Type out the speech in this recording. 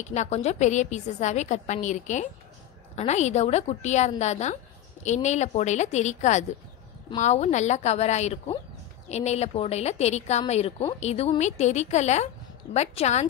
நான் கொஞ்சம் பெரிய பீசஸாகவே கட் பண்ணியிருக்கேன். ஆனால் இதை விட குட்டியாக இருந்தால் தான் எண்ணெயில் போடையில் தெரிக்காது. மாவு நல்லா கவராக இருக்கும், எண்ணெயில் போடையில் தெரிக்காமல் இருக்கும். இதுவுமே தெரிக்கலை, பட் சான்ஸ்.